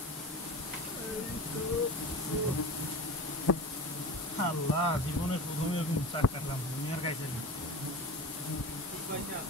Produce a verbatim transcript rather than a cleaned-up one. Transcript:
আল্লাহ, জীবনে প্রথমে এরকম চাক কাটলাম, দুনিয়ার খাইছে।